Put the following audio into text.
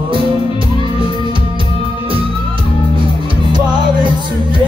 Falling together.